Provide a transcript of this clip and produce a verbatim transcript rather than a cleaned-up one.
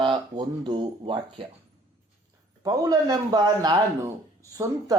ಒಂದು ವಾಕ್ಯ. ಪೌಲನೆಂಬ ನಾನು ಸ್ವಂತ.